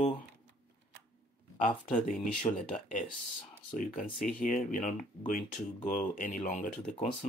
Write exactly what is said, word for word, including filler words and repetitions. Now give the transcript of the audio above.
After the initial letter S. So you can see here, we're not going to go any longer to the consonant.